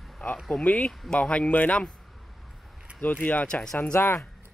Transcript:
Đó, của Mỹ, bảo hành 10 năm. Rồi thì trải sàn da.